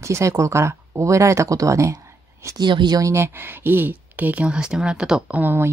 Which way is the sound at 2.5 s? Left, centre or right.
Right.